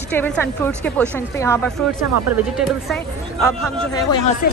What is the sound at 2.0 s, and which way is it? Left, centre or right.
Speech, right.